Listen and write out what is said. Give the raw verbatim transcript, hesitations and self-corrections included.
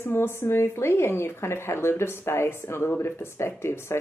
More smoothly, and you've kind of had a little bit of space and a little bit of perspective. So.